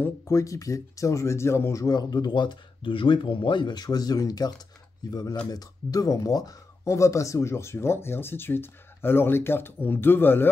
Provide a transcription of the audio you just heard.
Coéquipier. Tiens, je vais dire à mon joueur de droite de jouer pour moi. Il va choisir une carte, il va la mettre devant moi. On va passer au joueur suivant et ainsi de suite. Alors les cartes ont deux valeurs.